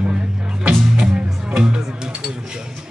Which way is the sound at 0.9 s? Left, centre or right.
Centre.